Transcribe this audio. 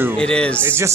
It is. It's just